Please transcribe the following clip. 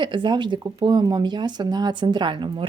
Завжди купуємо м'ясо на центральному.